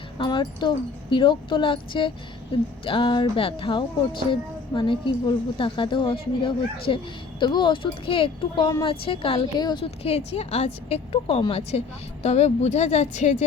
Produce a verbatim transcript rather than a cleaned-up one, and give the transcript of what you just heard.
আমার তো বিরক্ত লাগছে আর ব্যথাও করছে, মানে কি বলবো, তাকাতেও অসুবিধা হচ্ছে। তবু ওষুধ খেয়ে একটু কম আছে, কালকেই ওষুধ খেয়েছি, আজ একটু কম আছে, তবে বোঝা যাচ্ছে যে।